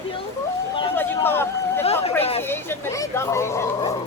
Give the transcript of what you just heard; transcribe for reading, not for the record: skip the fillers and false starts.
What you call, they call crazy Asian, but it's dumb Asian.